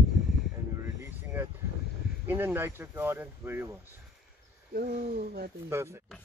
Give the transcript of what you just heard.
And we're releasing it in the nature garden where he was. Oh, wat is Perfect.